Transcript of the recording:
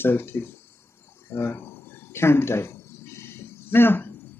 Conservative candidate. Now,